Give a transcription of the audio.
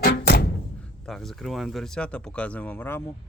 Так, закриваємо дверцята, показуємо вам раму.